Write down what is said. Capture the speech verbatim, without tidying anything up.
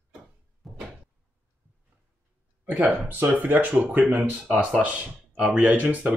Okay, so for the actual equipment uh, slash uh, reagents that we're